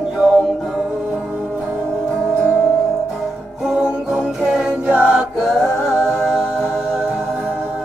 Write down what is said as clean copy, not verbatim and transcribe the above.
Yong bu hung gung ken ya ke.